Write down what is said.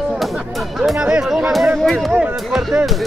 De una vez, de una vez, de una vez.